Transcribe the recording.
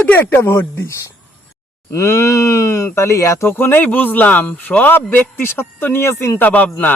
একটা vote this. তাহলে এতক্ষণেই বুঝলাম সব ব্যক্তি স্বার্থ নিয়ে চিন্তা ভাবনা।